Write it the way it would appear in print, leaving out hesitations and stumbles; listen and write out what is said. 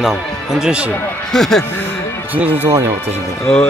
남 현준 씨. 준우승 소감이 어떠신가요?